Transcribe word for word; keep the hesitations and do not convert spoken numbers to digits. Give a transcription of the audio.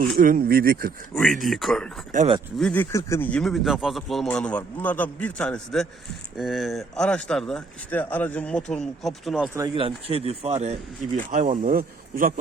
Ürün V D kırk. V D kırk. Evet, V D kırkın yirmi binden fazla kullanım alanı var. Bunlardan bir tanesi de e, araçlarda işte aracın motorunun kaputun altına giren kedi, fare gibi hayvanları uzaklaştırmak.